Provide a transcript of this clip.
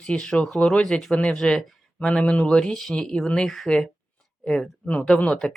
Ці, що хлорозять, вони вже в мене минулорічні, і в них ну, давно таке.